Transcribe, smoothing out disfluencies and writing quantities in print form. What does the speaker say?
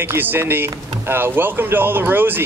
Thank you, Cindy. Welcome to all the Rosies.